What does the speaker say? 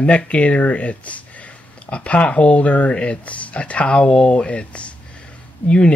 Neck gaiter, it's a pot holder, it's a towel, it's you